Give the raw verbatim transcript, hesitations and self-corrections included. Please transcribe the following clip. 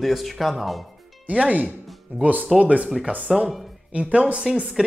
Deste canal. E aí, gostou da explicação? Então se inscreva.